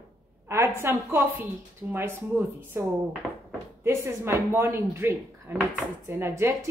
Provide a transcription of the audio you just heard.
Add some coffee to my smoothie. So this is my morning drink, and it's energetic.